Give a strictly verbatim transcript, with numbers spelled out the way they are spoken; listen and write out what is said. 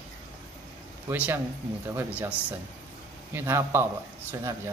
不会像母的会比较深，因为它要抱卵，所以它比较。